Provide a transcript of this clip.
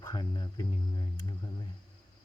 พันธ์เป็นยังไงรู้ไหม